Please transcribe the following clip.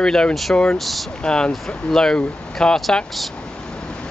Very low insurance and low car tax.